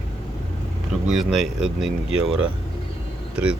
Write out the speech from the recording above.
Приблизно 1 євро. 3.